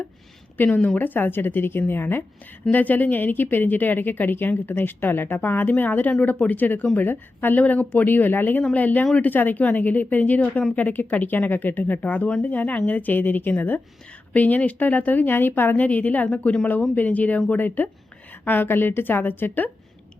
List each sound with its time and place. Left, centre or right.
0.5 s a woman's voice: left